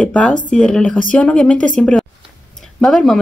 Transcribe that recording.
De paz y de relajación. Obviamente siempre va a haber momentos.